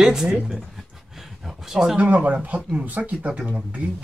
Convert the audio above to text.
っつって言って。いや、おじさん。あ、でもなんかね、うん、さっき言ったけど、なんか。